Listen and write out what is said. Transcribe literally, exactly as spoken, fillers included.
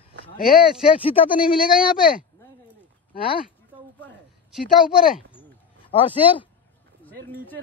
ए शेर चीता तो नहीं मिलेगा यहाँ पे? नहीं नहीं नहीं। हाँ, चीता ऊपर है। चीता ऊपर है और शेर? शेर नीचे।